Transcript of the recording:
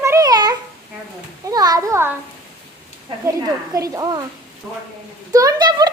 ಮರಿ. ಇದು ಅದು ಕರಿದು ಕರಿದು. ಹಾಂ, ತುಂಡ.